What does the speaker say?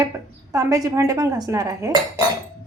तांब्याचे भांडे पण घासणार आहे.